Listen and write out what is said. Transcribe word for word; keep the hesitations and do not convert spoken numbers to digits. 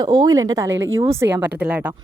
Oil എന്റെ തലയിൽ use ചെയ്യാൻ പറ്റത്തില്ല കേട്ടോ.